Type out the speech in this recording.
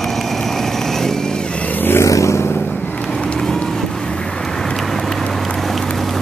(no speech)